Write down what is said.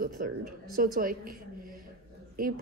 The 3rd. So it's like April.